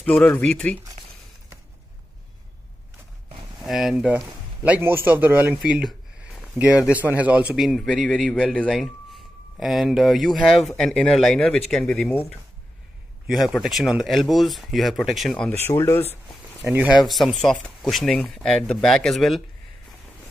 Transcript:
Explorer V3, and like most of the Royal Enfield gear, this one has also been very, very well designed. And you have an inner liner which can be removed. You have protection on the elbows, you have protection on the shoulders, and you have some soft cushioning at the back as well.